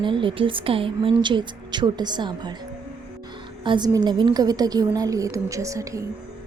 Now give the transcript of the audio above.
Little sky म्हणजेच छोटंसं आभाळ. आज मी नवीन कविता घेऊन आली आहे तुमच्यासाठी.